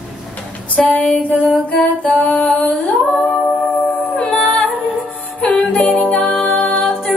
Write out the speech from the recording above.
Take a look at the old man beating up the